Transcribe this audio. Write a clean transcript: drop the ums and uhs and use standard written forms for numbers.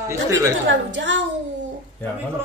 Tapi itu terlalu jauh. Ya, kalau.